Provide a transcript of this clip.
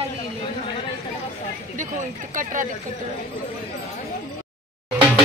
देखो कटरा दिख कटरा।